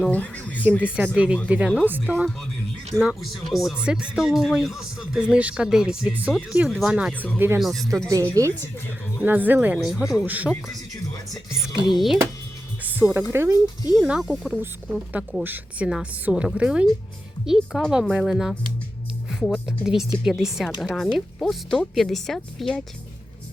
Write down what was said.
79,90 на оцет столовий, знижка 9%, 12,99 на зелений горошок в склі 40 гривень і на кукурузку також ціна 40 гривень і кава мелена Форт 250 грамів по 155.